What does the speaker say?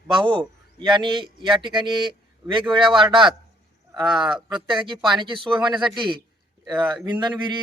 भाऊ यांनी या ठिकाणी वेगवेगळ्या वार्डात प्रत्येकाची पाण्याची सोय होण्यासाठी विंधन विहिरी.